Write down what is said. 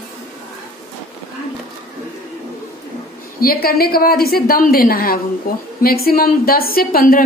ये करने के बाद इसे दम देना है अब हमको मैक्सिमम 10 से 15।